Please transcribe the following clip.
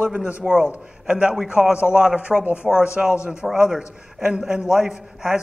Live in this world and that we cause a lot of trouble for ourselves and for others. And life has